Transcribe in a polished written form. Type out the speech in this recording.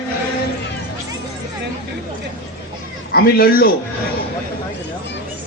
आम्ही लढलो.